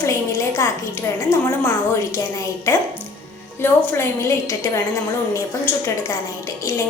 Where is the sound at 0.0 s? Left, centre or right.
Left.